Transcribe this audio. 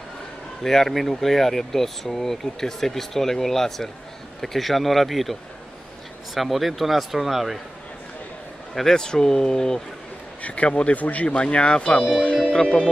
Le armi nucleari addosso, tutte queste pistole con laser, perché ci hanno rapito. Stiamo dentro un'astronave e adesso cerchiamo di fuggire, ma andiamo famo, c'è troppo.